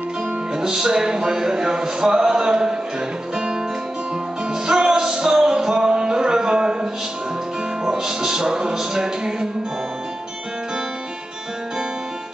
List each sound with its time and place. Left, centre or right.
0.6 s speech: right
4.5 s music: right
5.4 s a sound: right
7.8 s speech: centre